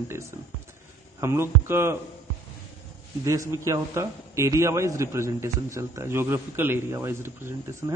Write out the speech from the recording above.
हम लोग का देश में क्या होता है, area wise representation चलता है, geographical area wise representation है।